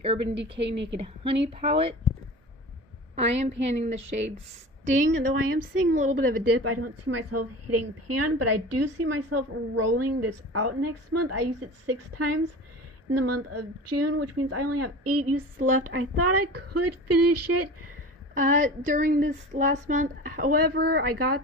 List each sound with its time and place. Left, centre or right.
0.0 s a woman's voice: right
0.3 s a woman's voice: right
1.0 s a woman's voice: right
3.2 s a woman's voice: right
6.0 s a woman's voice: right
18.6 s a woman's voice: right